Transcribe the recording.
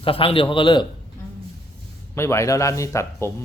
ครั้งเดียวเขาก็เลิก ไม่ไหวแล้วร้านนี้ตัดผม